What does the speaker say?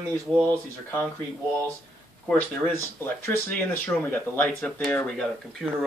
These walls, these are concrete walls. Of course, there is electricity in this room. We got the lights up there. We got a computer.